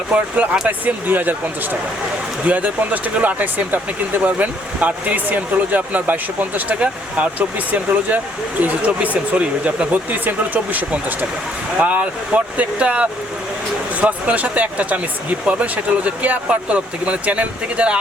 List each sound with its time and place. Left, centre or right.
0.1 s speech: right
0.9 s speech: right
2.5 s speech: right
6.7 s speech: right